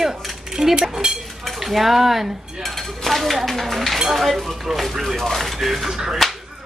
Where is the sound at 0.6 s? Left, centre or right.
Centre.